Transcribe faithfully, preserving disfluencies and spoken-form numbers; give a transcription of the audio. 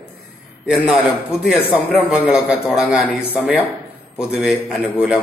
എന്നാലും പുതിയ സംരംഭങ്ങളൊക്കെ തുടങ്ങാൻ ഈ സമയം പൊതുവെ അനുകൂലം.